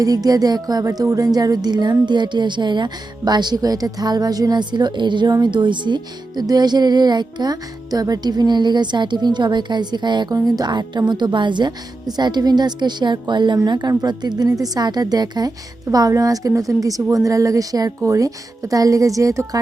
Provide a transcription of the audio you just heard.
এদিক দিয়ে দেখো আবার তো উড়ান ঝাড়ু দিলাম, দিয়া টিয়া সাইরা বাসি কয়েকটা থাল বাসন আসছিল, এটিরও আমি দইছি। তো দইয়া সেরে এটি রাখা। তো আবার টিফিনের লেগে চা টিফিন সবাই খাইছি, খাই এখন কিন্তু 8টার মতো বাজে। তো চা টিফিনটা আজকে শেয়ার করলাম না, কারণ প্রত্যেক দিনই তো চাটা দেখায়। তো ভাবলাম আজকে নতুন কিছু বন্ধুরার লগে শেয়ার করি। তো তার লেগে যেহেতু।